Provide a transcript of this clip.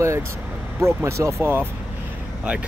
Legs. I broke myself off. I